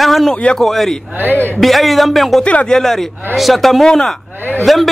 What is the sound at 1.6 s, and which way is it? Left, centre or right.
Speech, centre.